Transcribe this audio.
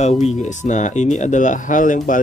guys. Nah, ini adalah hal yang paling